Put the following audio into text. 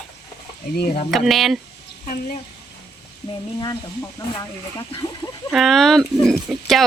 ไอ้นี่ทำ กับแนน ทำแล้ว แม่มีงานกับหอกน้ำล้างอีกแล้วจ้ะ เจ้า